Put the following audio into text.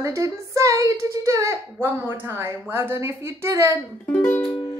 I didn't say, did you do it? One more time. Well done if you didn't.